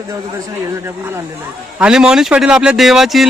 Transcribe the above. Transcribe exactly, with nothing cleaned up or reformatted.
देवाचं दर्शन घेण्यासाठी आपण त्याला आणलेलं आहे. आणि मोनिश पाटील आपल्या देवाची.